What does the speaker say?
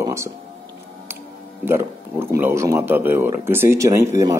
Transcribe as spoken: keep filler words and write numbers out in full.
Masă. Dar, oricum, la o jumătate de oră. Când se zice înainte de masă,